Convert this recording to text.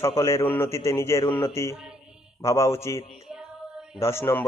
সকলের উন্নতিতে নিজের উন্নতি ভাবা উচিত। 10 নম্বর।